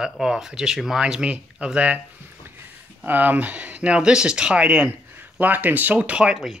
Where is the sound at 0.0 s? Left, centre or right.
Centre.